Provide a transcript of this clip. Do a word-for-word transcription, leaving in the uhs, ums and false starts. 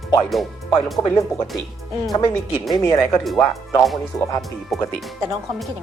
ปล่อยลม ปล่อยลมก็เป็นเรื่องปกติ อืม ถ้าไม่มีกลิ่นไม่มีอะไรก็ถือว่าน้องคนนี้สุขภาพดีปกติ แต่น้องเขาไม่คิดอย่าง